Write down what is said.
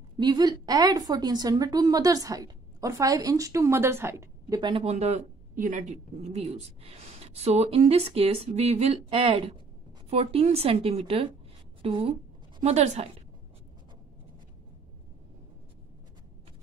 We will add 14 centimeter to mother's height or 5 inch to mother's height, depending upon the unit we use. So in this case, we will add 14 centimeter to mother's height.